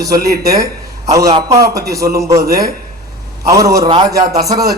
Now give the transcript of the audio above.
சொல்லிட்டு அவங்க அப்பாவை பற்றி சொல்லும்போது அவர் ஒரு ராஜா, தசரத.